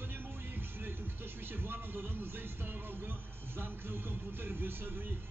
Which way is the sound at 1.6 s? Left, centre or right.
Right.